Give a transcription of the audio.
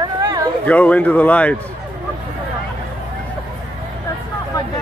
Go into the light.